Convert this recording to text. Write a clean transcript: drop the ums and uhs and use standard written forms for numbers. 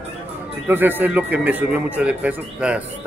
Entonces es lo que me subió mucho de peso.